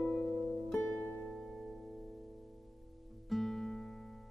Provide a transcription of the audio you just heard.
(no speech)